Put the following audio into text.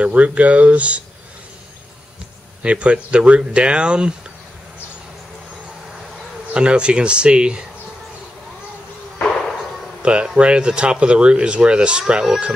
The root goes. You put the root down. I don't know if you can see, but right at the top of the root is where the sprout will come.